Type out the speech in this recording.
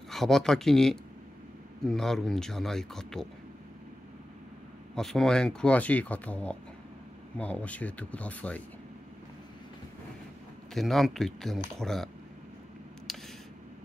羽ばたきになるんじゃないかと。その辺詳しい方は、教えてください。で、なんといってもこれ。